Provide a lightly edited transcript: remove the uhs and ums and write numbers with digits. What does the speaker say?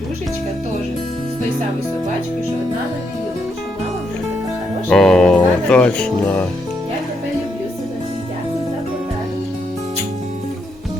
Кружечка теж з той самою собачкою, що одна на мільйон. Що мама була така хороша. О, одна на мільйон. точно. Я тебе люблю, синочок. Дякую за подарунок.